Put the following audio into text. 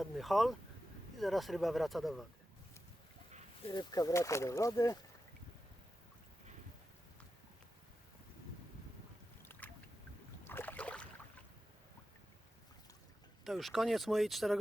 Ładny hol i zaraz ryba wraca do wody. Rybka wraca do wody. To już koniec mojej 4.